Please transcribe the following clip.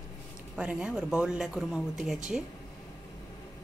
பாருங்கள், ஒரு பவுலில் குருமா ஊற்றியாச்சு.